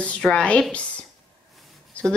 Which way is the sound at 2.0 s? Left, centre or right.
Centre.